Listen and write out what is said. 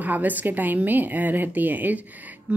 Harvest के time में रहती है।